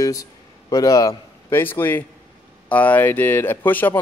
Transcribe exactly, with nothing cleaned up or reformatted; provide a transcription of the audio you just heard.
But uh, basically, I did a push-up on